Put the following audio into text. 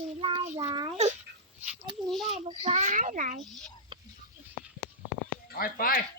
หลายหลาย ได้กินได้บักหลายหลาย ไป ไป